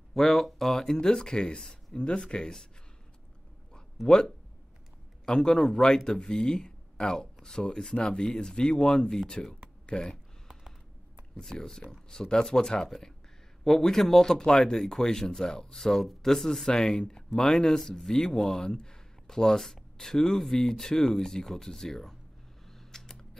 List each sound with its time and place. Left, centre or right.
0.1 s speech: centre; by 2.5 s left
4.1 s speech: centre
11.3 s speech: centre
13.7 s speech: centre
22.7 s a sound: centre